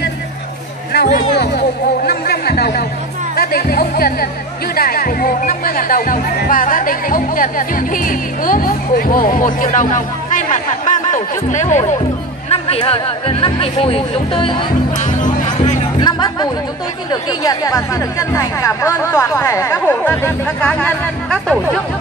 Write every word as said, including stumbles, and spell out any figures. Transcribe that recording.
Nào hội trưởng ủng hộ năm trăm ngàn đồng, gia đình ông Trần Như Đại ủng hộ năm mươi ngàn đồng và gia đình ông Trần Như Thi Ước ủng hộ một triệu đồng. Thay mặt ban tổ chức lễ hội năm Kỷ Hợi, năm Kỷ Mùi, chúng tôi năm Ất Mùi chúng tôi xin được ghi nhận và xin được chân thành cảm ơn toàn thể các hộ gia đình, các cá nhân, các tổ chức.